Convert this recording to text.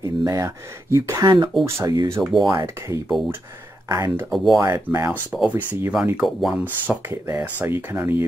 In there. You can also use a wired keyboard and a wired mouse, but obviously you've only got one socket there, so you can only